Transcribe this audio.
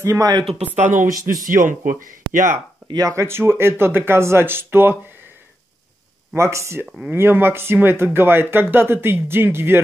Снимаю эту постановочную съемку. Я хочу это доказать, что мне Максим это говорит. Когда-то ты деньги вернешь.